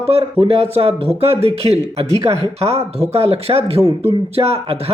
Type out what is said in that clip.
होण्याचा धोका देखील अधिक आहे. हा धोका लक्षात घेऊन तुमच्या आधार.